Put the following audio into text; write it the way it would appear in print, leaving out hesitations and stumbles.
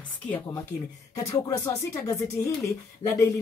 Sikia kwa makini. Katika ukurasa wa 6 gazeti hili la Daily.